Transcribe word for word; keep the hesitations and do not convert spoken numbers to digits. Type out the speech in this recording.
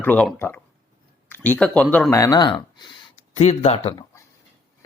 ఉంటారు. ఇక కొందరు నాయన తీర్థాటన.